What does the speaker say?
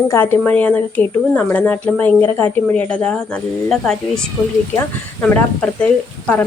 കാറ്റും മഴയാന്നൊക്കെ കേട്ടു. നമ്മുടെ നാട്ടിലും ഭയങ്കര കാറ്റും മഴയാട്ടോ. അതാ നല്ല കാറ്റ് വീശിക്കൊണ്ടിരിക്കുക. നമ്മുടെ അപ്പുറത്തെ പറമ്പിൽ.